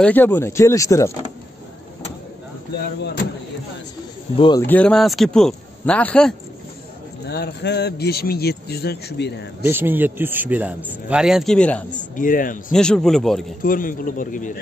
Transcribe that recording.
Aka, buni kelishtirib. Pultlari bor mana, germanskiy. Bo'ldi, germanskiy pult. Narxi? Narxi 5700 dan tushib beramiz. 5700 tushib beramiz. Variantga beramiz. Beramiz. Necha puli borga? 4000 puli borga beramiz.